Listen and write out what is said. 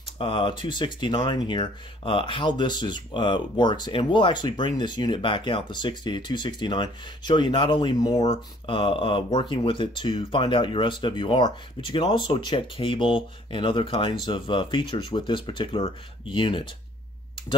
269 here, how this is works, and we'll actually bring this unit back out, the 269, show you not only more working with it to find out your SWR, but you can also check cable and other kinds of features with this particular unit.